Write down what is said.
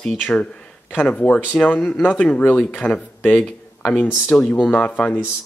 Feature kind of works. You know, nothing really kind of big. I mean, still you will not find these.